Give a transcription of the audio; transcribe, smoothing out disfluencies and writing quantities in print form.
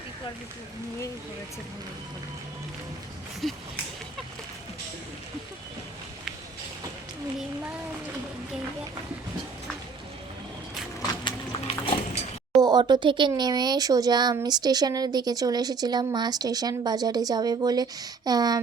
তো অটো থেকে নেমে সোজা আমি স্টেশনের দিকে চলে এসেছিলাম। মা স্টেশন বাজারে যাবে বলে।